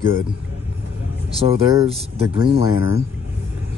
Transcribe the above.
Good. So there's the Green Lantern.